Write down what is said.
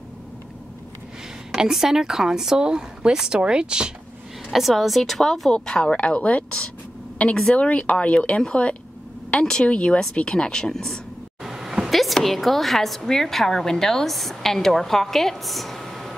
and center console with storage, as well as a 12-volt power outlet, an auxiliary audio input, and two USB connections. This vehicle has rear power windows and door pockets.